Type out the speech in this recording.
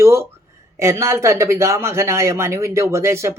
എന്നാൽ തന്റെ പിതാമഹനായ മനുവിന്റെ ഉപദേശ.